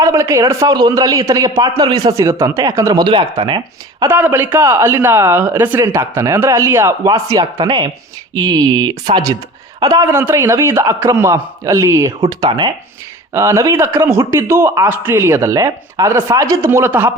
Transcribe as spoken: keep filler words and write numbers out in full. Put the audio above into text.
ಅದಾದ ಬಳಿಕ ಎರಡ್ ಸಾವಿರದ ಒಂದರಲ್ಲಿ ಈತನಿಗೆ ಪಾರ್ಟ್ನರ್ ವೀಸಾ ಸಿಗುತ್ತಂತೆ, ಯಾಕಂದ್ರೆ ಮದುವೆ ಆಗ್ತಾನೆ. ಅದಾದ ಬಳಿಕ ಅಲ್ಲಿನ ರೆಸಿಡೆಂಟ್ ಆಗ್ತಾನೆ, ಅಂದ್ರೆ ಅಲ್ಲಿಯ ವಾಸಿ ಆಗ್ತಾನೆ ಈ ಸಾಜಿದ್. ಅದಾದ ನಂತರ ಈ ನವೀದ್ ಅಕ್ರಮ್ ಅಲ್ಲಿ ಹುಟ್ಟುತ್ತಾನೆ. ಆ, ನವೀದ್ ಅಕ್ರಮ್ ಹುಟ್ಟಿದ್ದು ಆಸ್ಟ್ರೇಲಿಯಾದಲ್ಲೇ, ಆದರೆ ಸಾಜಿದ್ ಮೂಲತಃ.